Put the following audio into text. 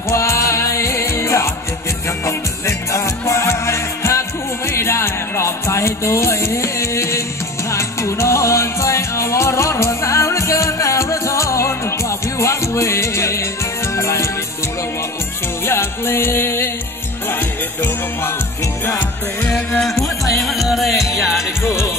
ควาย ยามเย็นๆยังต้องเล่นตามควาย หากคู่ไม่ได้ปลอบใจตัวเองหากคู่นอนใจเอาวร้อนร้อนหนาวเหลือเกินหนาวเหลือทนความผิววังเว ใครเห็นดูแล้วว่าอกสู้อยากเลง ใครเห็นดูก็ว่าอยู่ยากเลย หัวใจมันแรงอย่าได้กลัว